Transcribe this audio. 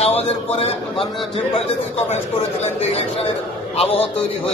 আওয়াজের পরে মাননীয় চেম্বার যদি কমেন্টস করেছিলেন যে ইলেকশনের আবহ তৈরি হয়ে।